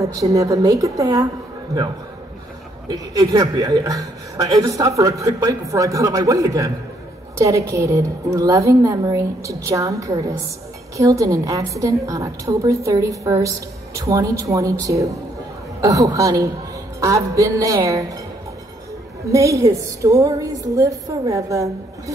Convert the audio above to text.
But you never make it there. No. It can't be. I just stopped for a quick bite before I got on my way again. Dedicated in loving memory to John Curtis, killed in an accident on October 31st, 2022. Oh, honey, I've been there. May his stories live forever.